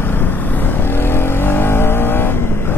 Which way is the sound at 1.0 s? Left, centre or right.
Left.